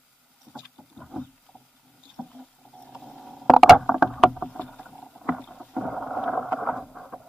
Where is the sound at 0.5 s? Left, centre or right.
Left.